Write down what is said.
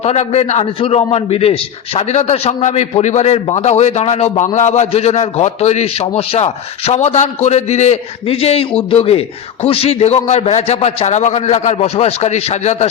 রাখলেন আনিসুর রহমান বিদেশ। স্বাধীনতা সংগ্রামী পরিবারের বাঁধা হয়ে দাঁড়ানো বাংলা আবাস যোজনার ঘর তৈরির সমস্যা সমাধান করে দিলে নিজেই উদ্যোগে খুশি দেগঙ্গার বেড়াচাপা চারাবাগান এলাকার বসবাসকারী স্বাধীনতা।